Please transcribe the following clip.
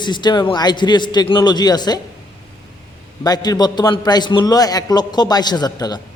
System এবং i3S technology আছে। বাইকটির বর্তমান প্রাইস মূল্য 1,22,000 টাকা।